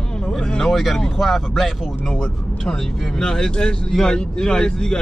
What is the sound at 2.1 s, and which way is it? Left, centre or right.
Speech, centre.